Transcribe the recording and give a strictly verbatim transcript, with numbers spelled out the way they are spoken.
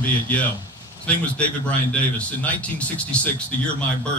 Be at Yale. His name was David Brian Davis. In nineteen sixty-six, the year of my birth,